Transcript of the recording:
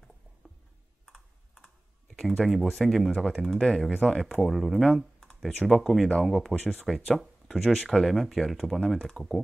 굉장히 못생긴 문서가 됐는데 여기서 F5를 누르면 네, 줄바꿈이 나온 거 보실 수가 있죠. 두 줄씩 하려면 BR을 두 번 하면 될 거고.